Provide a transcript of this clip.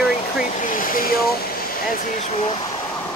Very creepy feel, as usual.